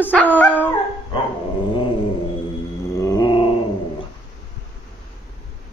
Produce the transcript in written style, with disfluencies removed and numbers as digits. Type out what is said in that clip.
So.